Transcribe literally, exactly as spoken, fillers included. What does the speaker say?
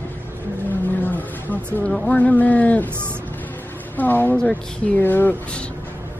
I don't know. Lots of little ornaments. Oh, those are cute.